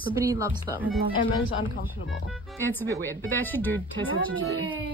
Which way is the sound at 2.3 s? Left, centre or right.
Centre.